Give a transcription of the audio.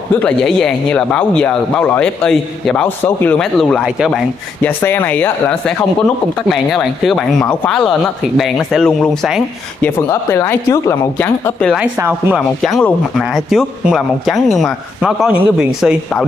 Rất là dễ dàng, như là báo giờ, báo lỗi FI và báo số km lưu lại cho các bạn. Và xe này á, là nó sẽ không có nút công tắc đèn nha các bạn. Khi các bạn mở khóa lên á, thì đèn nó sẽ luôn luôn sáng. Về phần ốp tay lái trước là màu trắng, ốp tay lái sau cũng là màu trắng luôn, mặt nạ trước cũng là màu trắng, nhưng mà nó có những cái viền xi tạo.